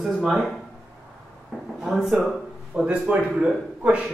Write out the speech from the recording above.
This is my answer for this particular question.